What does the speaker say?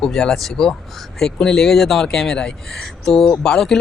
খুব জ্বালাচ্ছে গো, এক্ষুনি লেগে যেত আমার ক্যামেরায়। তো 12 কিলো।